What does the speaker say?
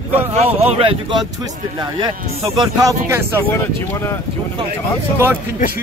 Oh, all right, you've gone twisted now, yeah? So God can't forget something. Do you want to answer? God can choose.